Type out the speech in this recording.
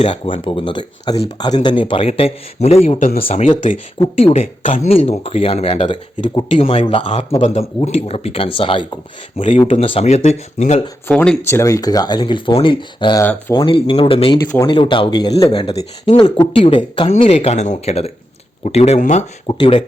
മനസ്സിലാക്കുവാൻ പോകുന്നത്. അതിൽ ആദ്യം തന്നെ പറയട്ടെ, മുലയൂട്ടുന്ന സമയത്ത് കുട്ടിയുടെ കണ്ണിൽ നോക്കുകയാണ് വേണ്ടത്. ഇത് കുട്ടിയുമായുള്ള ആത്മബന്ധം ഊട്ടി ഉറപ്പിക്കാൻ സഹായിക്കും. മുലയൂട്ടുന്ന സമയത്ത് നിങ്ങൾ ഫോണിൽ ചിലവഴിക്കുക, അല്ലെങ്കിൽ ഫോണിൽ നിങ്ങളുടെ മെയിൻ ഫോണിലോട്ടാവുകയല്ല വേണ്ടത്. നിങ്ങൾ കുട്ടിയുടെ കണ്ണിലേക്കാണ് നോക്കേണ്ടത്. കുട്ടിയുടെ ഉമ്മ കുട്ടിയുടെ